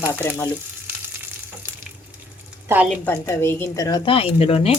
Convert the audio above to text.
రెమ్మలు. తాలింపు అంతా వేగిన తర్వాత ఇందులోనే